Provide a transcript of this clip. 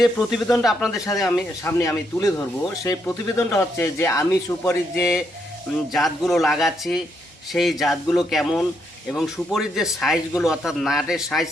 যে প্রতিবেদনটা আপনাদের সামনে আমি তুলে ধরবো, সেই প্রতিবেদনটা হচ্ছে যে আমি সুপারির যে জাতগুলো লাগাচ্ছি সেই জাতগুলো কেমন এবং সুপারির যে সাইজগুলো অর্থাৎ নাটের সাইজ।